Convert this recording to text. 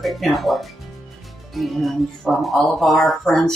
Network. And from all of our friends